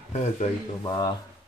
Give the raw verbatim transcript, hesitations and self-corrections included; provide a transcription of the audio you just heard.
Tady to má.